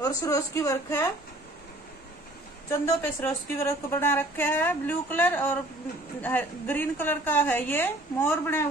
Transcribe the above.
और Swarovski work है, चंदों पे स्वारोवस्की वर्क बना रखे है, ब्लू कलर और ग्रीन कलर का है, ये मोर बना।